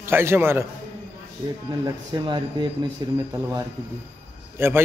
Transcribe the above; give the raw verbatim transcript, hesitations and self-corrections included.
कैसे मारा? एक ने लट से मारी तो एक ने सिर में तलवार की दी। F I.